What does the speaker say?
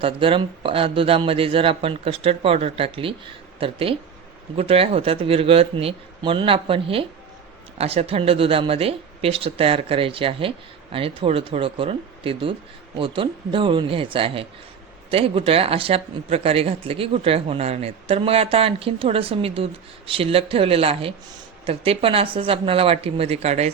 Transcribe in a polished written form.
गरम दुधामध्ये जर आपण कस्टर्ड पावडर टाकली तर ते गुटळ्या होतात, विरघळत नाही. म्हणून आपण हे अशा थंड दुधामध्ये पेस्ट तयार करायची आहे आणि थोडं थोडं करून ते दूध ओतून ढवळून घ्यायचं आहे. ते गुटळ्या अशा प्रकारे घातलं की गुटळ्या होणार नाहीत. तर मग आता आणखीन थोडंसं मी दूध शिल्लक ठेवलेलं आहे, तर ते पण असंच आपल्याला वाटीमध्ये काढायचं.